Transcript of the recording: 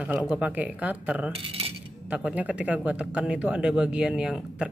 Nah, kalau gue pakai cutter, takutnya ketika gue tekan itu ada bagian yang